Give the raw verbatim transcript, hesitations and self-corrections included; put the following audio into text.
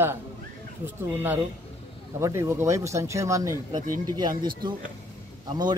చూస్తూ ఉన్నారు. కాబట్టి ఒకవైపు సంక్షేమాన్ని ప్రతి ఇంటికి అందిస్తూ అమ్మఒడి.